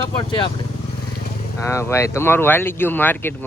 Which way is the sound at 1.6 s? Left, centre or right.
Centre.